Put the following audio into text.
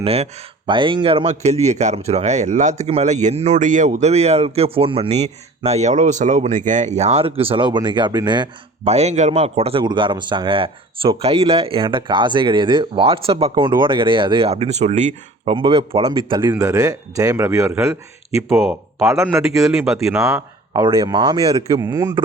பயங்கரமாக கேள்வி கேட்க ஆரம்பிச்சிருவாங்க. எல்லாத்துக்கும் மேலே என்னுடைய உதவியாளருக்கே ஃபோன் பண்ணி நான் எவ்வளவு செலவு பண்ணியிருக்கேன், யாருக்கு செலவு பண்ணியிருக்கேன் அப்படின்னு பயங்கரமாக குடச்ச கொடுக்க ஆரம்பிச்சிட்டாங்க. ஸோ கையில் என்கிட்ட காசே கிடையாது, வாட்ஸ்அப் அக்கௌண்ட்டு கூட கிடையாது அப்படின்னு சொல்லி ரொம்பவே புலம்பி தள்ளியிருந்தார் ஜெயம் ரவி அவர்கள். இப்போது படம் நடிக்கிறதுலையும் பார்த்தீங்கன்னா அவருடைய மாமியாருக்கு 3